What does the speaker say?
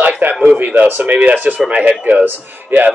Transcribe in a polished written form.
Like that movie, though, so maybe that's just where my head goes. Yeah.